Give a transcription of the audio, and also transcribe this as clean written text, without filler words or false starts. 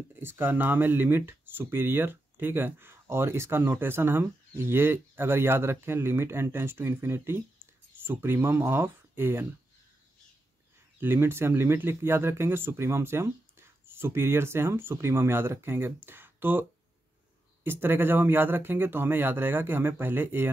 इसका नाम है लिमिट सुपीरियर, ठीक है। और इसका नोटेशन हम ये अगर याद रखें, limit n tends to infinity supremum of a n। Limit से हम लिमिट लिख याद रखेंगे, सुप्रीमम से हम सुपीरियर से हम सुप्रीमम याद रखेंगे। तो इस तरह का जब हम याद रखेंगे तो हमें याद रहेगा कि हमें पहले ए